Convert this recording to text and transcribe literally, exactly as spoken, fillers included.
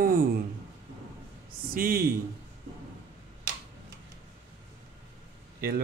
C L.